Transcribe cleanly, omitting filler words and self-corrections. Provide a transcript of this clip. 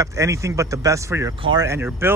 Anything but the best for your car and your build.